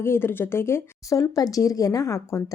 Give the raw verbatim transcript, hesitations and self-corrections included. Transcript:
ಹಾಗೆ ಇದ್ರ ಜೊತೆಗೆ ಸ್ವಲ್ಪ ಜೀರಿಗೆನ ಹಾಕ್ಕೊತ.